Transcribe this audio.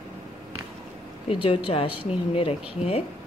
फिर जो चाशनी हमने रखी है।